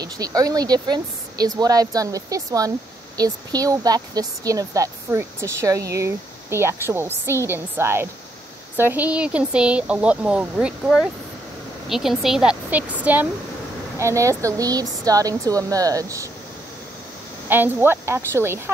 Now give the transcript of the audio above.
The only difference is what I've done with this one is peel back the skin of that fruit to show you the actual seed inside. So here you can see a lot more root growth. You can see that thick stem, and there's the leaves starting to emerge. And what actually